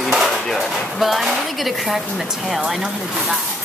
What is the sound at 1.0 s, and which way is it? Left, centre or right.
Speech, centre.